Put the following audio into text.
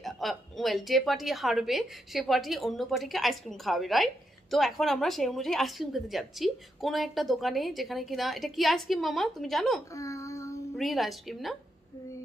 Well, যে party হারবে সে party অন্য পার্টিকে আইসক্রিম খাওয়াবে, রাইট? তো এখন আমরা সেই অনুযায়ী আইসক্রিম খেতে যাচ্ছি কোনো একটা দোকানে, যেখানে কিনা, এটা কি আইসক্রিম মামা তুমি জানো? Real ice cream না?